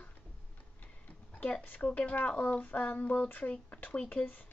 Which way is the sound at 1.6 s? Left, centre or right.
Left.